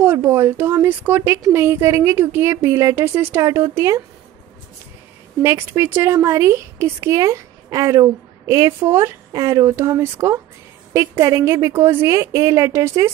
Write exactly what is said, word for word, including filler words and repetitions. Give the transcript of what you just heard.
For ball, तो हम इसको टिक नहीं करेंगे क्योंकि ये बी लेटर से स्टार्ट होती है। नेक्स्ट पिक्चर हमारी किसकी है? Arrow, A for arrow, तो हम इसको टिक करेंगे because ये ए लेटर से।